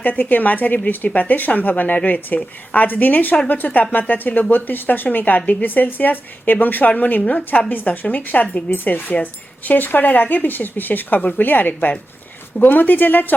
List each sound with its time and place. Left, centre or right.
0.0 s a woman's voice: left
7.7 s speech: left